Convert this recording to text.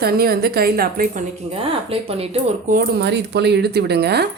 தண்ணி வந்து கையில் அப்ளை பண்ணிக்கோங்க. அப்ளை பண்ணிவிட்டு ஒரு கோடு மாதிரி இது போல் இழுத்து விடுங்க.